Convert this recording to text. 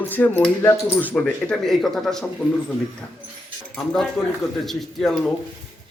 বলছে মহিলা পুরুষ বলে, এটা এই কথাটা সম্পূর্ণরূপে মিথ্যা। আমরা তরিকতে চিশতিয়ার লোক।